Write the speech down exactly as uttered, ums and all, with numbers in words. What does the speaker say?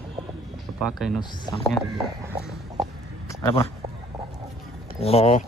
பார்க்க இன்னும் செம்மையாக இருக்குது. அட போடா. போடா.